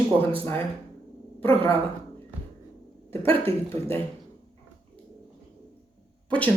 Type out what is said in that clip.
Нікого не знаю. Програла. Тепер ти відповідай. Починай.